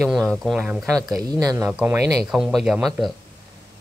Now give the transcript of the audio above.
Chung là con làm khá là kỹ nên là con máy này không bao giờ mất được.